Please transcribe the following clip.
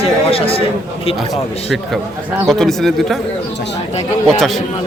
রস আছে, ফিট খাওয়া বেশি। ফিট খাবে। কত নিচ্ছেন এই দুটা? 85।